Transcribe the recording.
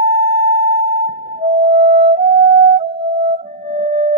(no speech)